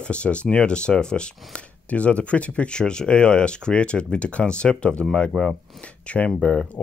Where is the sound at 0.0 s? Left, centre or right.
Left.